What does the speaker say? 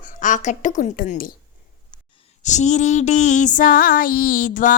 ఆకట్టుకుంటుంది. షిరిడి సాయి.